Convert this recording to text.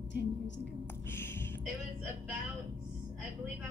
10 years ago. It was about, I believe I